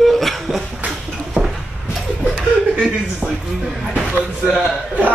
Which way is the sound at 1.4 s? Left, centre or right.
Centre.